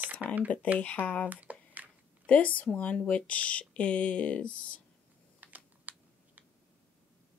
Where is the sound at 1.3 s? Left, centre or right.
Right.